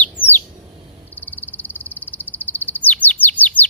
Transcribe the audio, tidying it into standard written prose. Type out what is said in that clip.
(no speech)